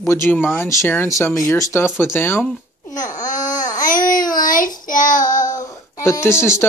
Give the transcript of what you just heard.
Would you mind sharing some of your stuff with them? No, I mean myself. But this is stuff.